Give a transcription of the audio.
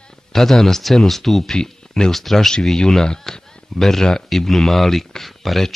Tada na scenu stupi neustrašivi junak Berra ibn Malik pa reče.